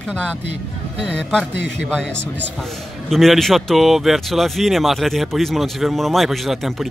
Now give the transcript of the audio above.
Campionati partecipa e è soddisfatto. 2018 verso la fine, ma atletica e podismo non si fermano mai, poi ci sarà tempo di